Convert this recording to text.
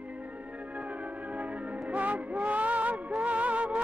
Казак.